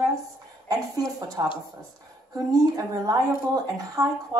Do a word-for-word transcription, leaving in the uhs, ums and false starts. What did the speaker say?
And field photographers who need a reliable and high quality.